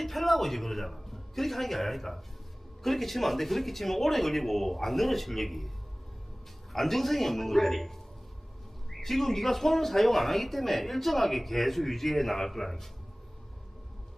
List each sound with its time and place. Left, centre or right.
0.0 s a man's voice: centre
6.7 s speech: centre